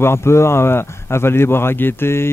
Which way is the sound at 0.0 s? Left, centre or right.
Left.